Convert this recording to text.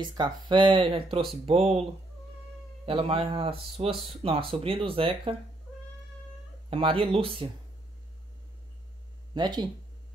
Café, já trouxe bolo. Ela mais a sua. Não, a sobrinha do Zeca é Maria Lúcia. Né, Tim?